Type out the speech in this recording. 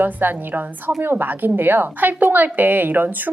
둘러싼 이런 섬유막인데요. 활동할 때 이런